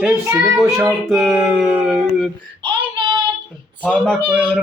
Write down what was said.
Hepsini boşalttık. Evet. Parmak boyaları.